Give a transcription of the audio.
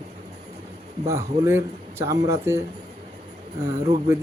বা হোলের চামড়াতে রোগ ব্যাধি।